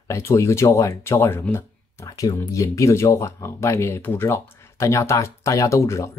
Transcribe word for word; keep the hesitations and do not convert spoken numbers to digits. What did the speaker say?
来做一个交换，交换什么呢？啊，这种隐蔽的交换啊，外面不知道，大家大大家都知道。